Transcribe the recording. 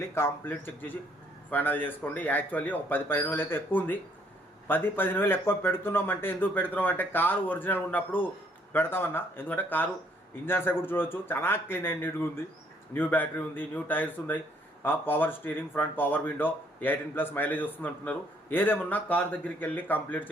Complete check చేసి final చేసుకోండి. Actually ఒక 10-15 వేలు అయితే ఎక్కువ ఉంది. 10-15 వేలు ఎక్కువ పెడుతున్నాం అంటే ఎందుకు పెడుతున్నాం అంటే కారు ఒరిజినల్ ఉన్నప్పుడు పెడతామన్నా. ఎందుకంటే car engine side కూడా చూడవచ్చు, చాలా క్లీన్ అండ్ నీట్గా ఉంది. న్యూ బ్యాటరీ ఉంది, న్యూ టైర్స్ ఉన్నాయి, power steering, front power window, 18+ mileage వస్తుంది అంటున్నారు. ఏదేమన్నా కార్ దగ్గరికి వెళ్ళి కంప్లీట్.